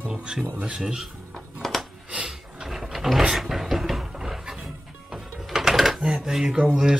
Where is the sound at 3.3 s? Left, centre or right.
Centre.